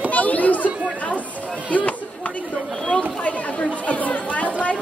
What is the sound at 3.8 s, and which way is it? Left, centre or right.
Chatter, left.